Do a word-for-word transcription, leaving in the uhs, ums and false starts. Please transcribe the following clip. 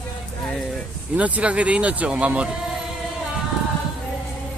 えー、命がけで命を守る。